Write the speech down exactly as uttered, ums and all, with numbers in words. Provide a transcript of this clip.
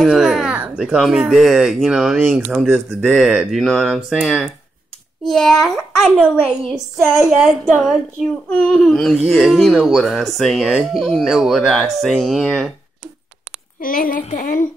You know, they call me Dad, you know what I mean? 'Cause I'm just the dad, you know what I'm saying? Yeah, I know what you say, don't you? Mm-hmm. Yeah, he know what I'm saying. He know what I saying. And then at the end.